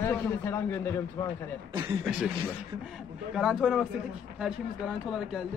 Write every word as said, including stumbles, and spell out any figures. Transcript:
Herkese selam gönderiyorum tüm Ankara'ya. Teşekkürler. Garanti oynamak istedik. Her şeyimiz garanti olarak geldi.